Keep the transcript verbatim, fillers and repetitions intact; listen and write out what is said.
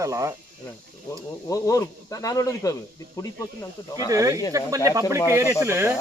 ಓರು ನಾನು ಪುಡಿಪೋಕು. ಇದು ಇಷ್ಟಕ್ಕೆ ಬಲ್ಲೆ ಪಬ್ಲಿಕ್ ಏರಿಯಾಸ್.